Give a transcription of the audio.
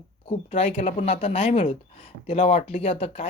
खूप ट्राय केला, पण आता नाही मिळत. त्याला वाटलं की आता काय.